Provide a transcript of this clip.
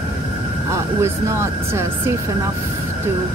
Was not safe enough to